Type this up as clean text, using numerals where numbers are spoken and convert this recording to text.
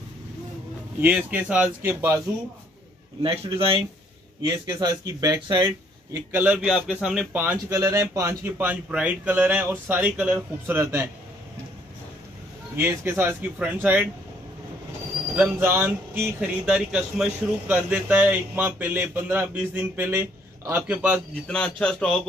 ये इसके साथ इसके बाजू, नेक्स्ट डिज़ाइन, ये इसके साथ इसकी बैक साइड। ये कलर भी आपके सामने 5 कलर हैं, 5 के 5 ब्राइट कलर हैं और सारे कलर खूबसूरत हैं। ये इसके साथ इसकी फ्रंट साइड। रमज़ान की ख़रीदारी कस्टमर शुरू कर देता है एक माह पहले, 15-20 दिन पहले। आपके पास जितना अच्छा स्टॉक।